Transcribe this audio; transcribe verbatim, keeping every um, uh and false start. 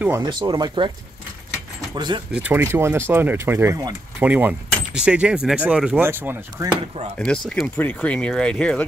On this load, am I correct? What is it? Is it twenty-two on this load or twenty-three? twenty-one. twenty-one. Did you say, James, the next, next load is what? Next one is cream of the crop. And this looking pretty creamy right here. Look.